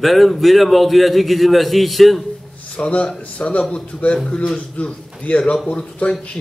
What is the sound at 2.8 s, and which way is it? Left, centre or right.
A man's voice, left.